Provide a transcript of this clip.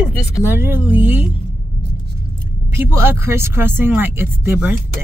Is this literally people are crisscrossing like it's their birthday.